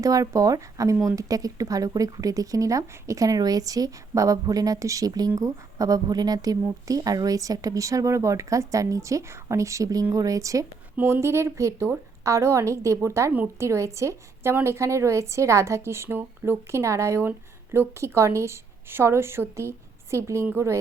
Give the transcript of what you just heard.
দেওয়ার পর আমি মন্দিরটাকে একটু ভালো করে ঘুরে দেখে নিলাম। এখানে রয়েছে বাবা ভোলেনাথের শিবলিঙ্গ, বাবা ভোলেনাথের মূর্তি, আর রয়েছে একটা বিশাল বড় বটগাছ, তার নিচে অনেক শিবলিঙ্গ রয়েছে। মন্দিরের ভেতর আরও অনেক দেবতার মূর্তি রয়েছে, যেমন এখানে রয়েছে রাধাকৃষ্ণ, লক্ষ্মী নারায়ণ, লক্ষ্মী গণেশ, সরস্বতী শিবলিঙ্গ রয়েছে।